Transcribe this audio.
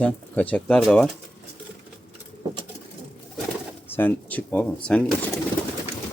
Kaçaklar da var. Sen çıkma oğlum. Sen niye çıkıyorsun?